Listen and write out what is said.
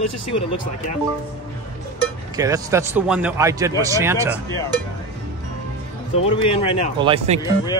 Let's just see what it looks like, yeah? Okay, that's the one that I did with Santa. Yeah. So what are we in right now? Well, I think... We